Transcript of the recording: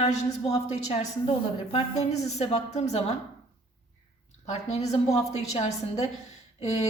Enerjiniz bu hafta içerisinde olabilir. Partneriniz ise baktığım zaman partnerinizin bu hafta içerisinde